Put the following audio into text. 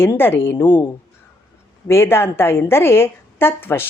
ಎಂದರೇನು? ವೇದಾಂತ ಎಂದರೆ ತತ್ವ.